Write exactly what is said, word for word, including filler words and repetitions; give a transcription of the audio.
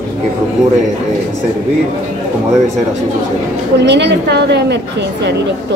Que procure eh, servir como debe ser a su sociedad. Culmina el estado de emergencia, director.